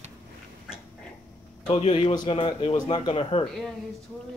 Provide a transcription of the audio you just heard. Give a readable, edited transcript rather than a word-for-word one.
Told you it was not gonna hurt. Yeah, he's totally.